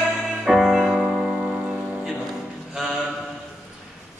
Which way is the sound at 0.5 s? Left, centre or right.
Centre.